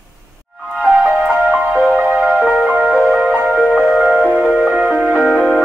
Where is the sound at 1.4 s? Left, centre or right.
Right.